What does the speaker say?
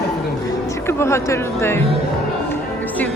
Скільки багато людей. І всі.